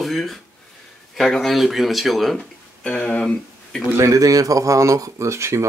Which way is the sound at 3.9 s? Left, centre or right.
Right.